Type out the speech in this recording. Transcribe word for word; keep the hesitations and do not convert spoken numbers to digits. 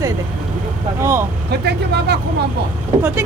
돼. 어. 더 땡겨 봐봐, 콤 한번. 더.